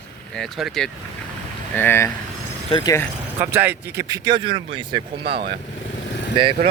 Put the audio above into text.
예, 저렇게 갑자기 이렇게 비껴주는 분 있어요. 고마워요. 네, 그럼.